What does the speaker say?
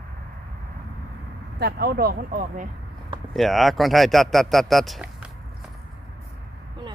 ตัดเอาดอกมันออกไหม Ja, คนไทยตัดตัดตัดตัด